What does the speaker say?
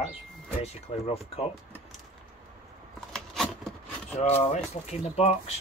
That's basically rough cut. So let's look in the box.